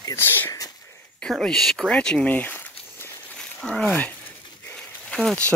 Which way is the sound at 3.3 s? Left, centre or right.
Centre.